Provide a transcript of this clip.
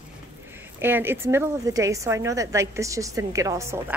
And it's middle of the day, so I know that like this just didn't get all sold